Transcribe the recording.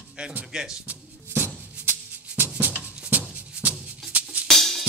And the guest.